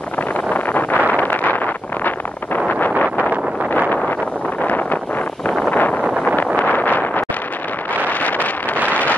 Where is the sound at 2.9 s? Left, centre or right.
Left.